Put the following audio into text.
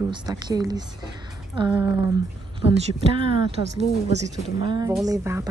Daqueles panos de prato, as luvas e tudo mais. Vou levar.